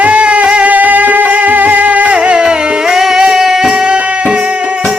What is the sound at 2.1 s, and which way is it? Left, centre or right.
Music, right.